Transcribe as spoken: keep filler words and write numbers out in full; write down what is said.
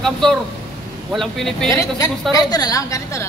CamSur, walang pinipili ito si Ganito, Busta Ganito na lang, ganito na.